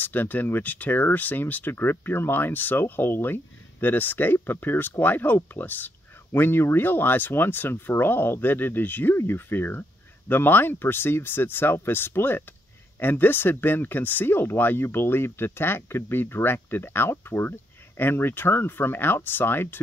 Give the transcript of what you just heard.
Instant in which terror seems to grip your mind so wholly that escape appears quite hopeless. When you realize once and for all that it is you you fear, the mind perceives itself as split, and this had been concealed while you believed attack could be directed outward and returned from outside.